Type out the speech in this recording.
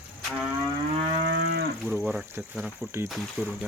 गुरं वराटतात जरा कुठे ती करू द्या.